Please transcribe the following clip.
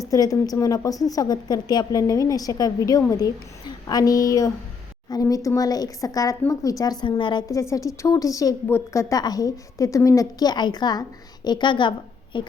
कस्तुरे तुमचं मनापासून स्वागत करते आपल्या नवीन अशा एका व्हिडिओमध्ये. आणि मी तुम्हाला एक सकारात्मक विचार सांगणार आहे, त्याच्यासाठी छोटीशी एक बोधकथा आहे, ते तुम्ही नक्की ऐका. एका.